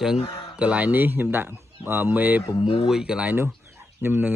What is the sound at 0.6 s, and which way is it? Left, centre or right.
Speech, centre.